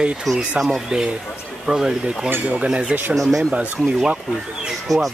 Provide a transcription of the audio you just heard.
To some of the probably the organizational members whom you work with who have.